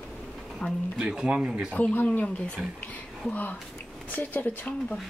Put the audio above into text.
아닌가? 네, 공학용 계산기. 공학용 계산기. 네. 와, 실제로 처음 봐요.